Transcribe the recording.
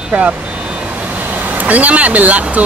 Crap. I think I might be lactose.